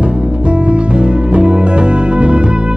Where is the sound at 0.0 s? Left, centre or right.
Right.